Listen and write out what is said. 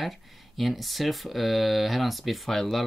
Yəni sırf hər hansı bir fayllarla.